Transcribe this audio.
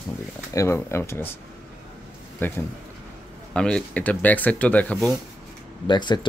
এবার ঠিক আছে। দেখেন আমি এটা ব্যাক সাইডটাও দেখাবো, ব্যাক সাইডটা।